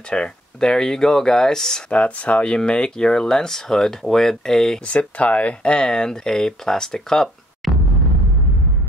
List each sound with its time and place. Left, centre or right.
0.1 s speech: centre
1.9 s speech: left; by 4.8 s centre
4.8 s speech: left; by 7.2 s centre
7.6 s a sound: centre